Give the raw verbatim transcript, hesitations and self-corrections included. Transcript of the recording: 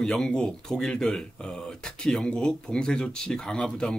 영국, 독일들, 어, 특히 영국 봉쇄 조치 강화 부담.